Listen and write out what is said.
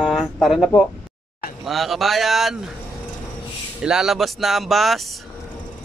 Tara na po. Mga kabayan, ilalabas na ang bus.